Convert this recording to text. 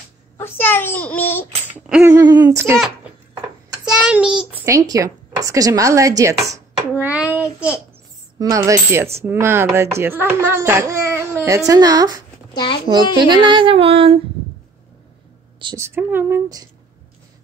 Oh, sorry, meat. Скажи, Sorry, meat. Thank you. Скажи, молодец. Молодец. Молодец, молодец. Mama, Так, that's enough. That's We'll put enough. Another one. Just a moment.